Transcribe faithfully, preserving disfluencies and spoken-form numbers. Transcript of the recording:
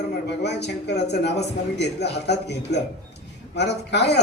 भगवान शंकराचं नामस्मरण घेतलं, हातात घेतलं. महाराज काय?